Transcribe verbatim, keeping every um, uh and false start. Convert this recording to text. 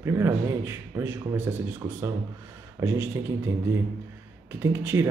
Primeiramente, antes de começar essa discussão, a gente tem que entender que tem que tirar